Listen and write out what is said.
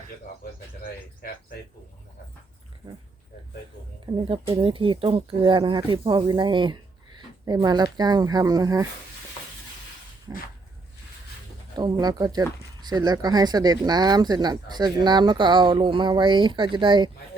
ยกออกเบิดก็จะได้แพ็คใส่ถุงนะครับ แพ็คใส่ถุง อันนี้ก็เป็นวิธีต้มเกลือนะคะ ที่พ่อวินัย ได้มารับจ้างทำนะคะ ต้มแล้วก็จะเสร็จแล้วก็ให้เสด็จน้ำเสร็จน้ำแล้วก็เอาลงมาไว้ก็จะได้